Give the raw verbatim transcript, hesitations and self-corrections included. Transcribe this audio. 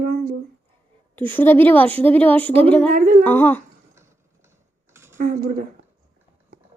Lan bu? Dur, şurada biri var, şurada biri var, şurada biri var. Oğlum Nerede lan? Aha. Ha, burada.